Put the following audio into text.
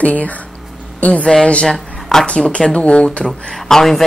Ter inveja aquilo que é do outro, ao invés